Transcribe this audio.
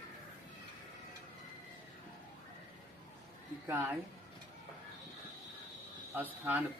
इकाई स्थान।